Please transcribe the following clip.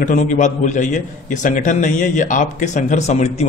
संगठनों की बात भूल जाइए, ये संगठन नहीं है, ये आपके संघर्ष समिति।